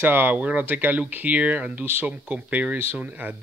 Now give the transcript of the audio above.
We're gonna take a look here and do some comparison at